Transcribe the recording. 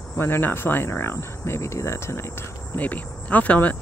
When they're not flying around. Maybe do that tonight. Maybe. I'll film it.